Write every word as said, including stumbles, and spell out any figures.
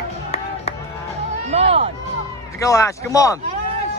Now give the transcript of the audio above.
Come on. Let's go, Ash. Come on.